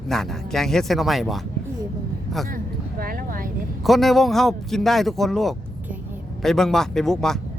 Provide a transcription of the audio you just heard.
นั่นน่ะแกงเฮ็ดเส้นหน่อไม้บ่ อีบ่ อ่ะ หวายละหวายเด้ คนในวงเฮากินได้ทุกคนลูก แกงเห็ด ไปเบิ่งบ่ไปบุกบ่